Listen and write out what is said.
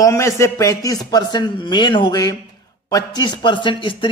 100 में से 35% मेन हो गए, 25% स्त्री।